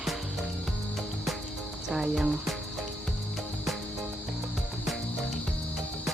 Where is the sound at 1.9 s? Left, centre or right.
Centre.